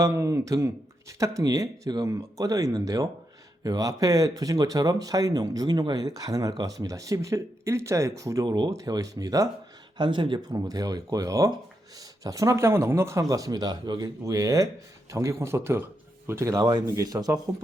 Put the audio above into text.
등, 식탁 등이 지금 꺼져 있는데요. 앞에 두신 것처럼 4인용, 6인용까지 가능할 것 같습니다. 11자의 구조로 되어 있습니다. 한샘 제품으로 되어 있고요. 자, 수납장은 넉넉한 것 같습니다. 여기 위에 전기 콘센트 이쪽에 나와 있는 게 있어서.